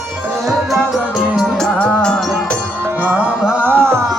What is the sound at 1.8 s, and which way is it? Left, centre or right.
Music, centre.